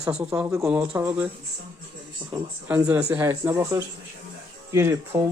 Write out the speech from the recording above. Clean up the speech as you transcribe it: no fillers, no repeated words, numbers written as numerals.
Əsas otağıdır, qonaq otağıdır. Baxın, pəncərəsi həyətinə baxır. Yeri pol.